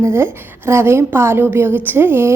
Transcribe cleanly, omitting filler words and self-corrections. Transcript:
റവയും പാലും ഉപയോഗിച്ച്.